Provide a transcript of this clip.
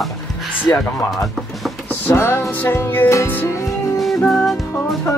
試下咁玩。常情如此不可推。